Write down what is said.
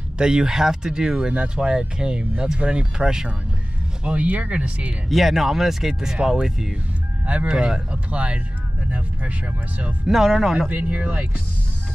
That you have to do, and that's why I came. Not to put any pressure on you. Well, you're gonna skate it. Yeah, no, I'm gonna skate the spot with you. I've already applied enough pressure on myself. No. I've been here like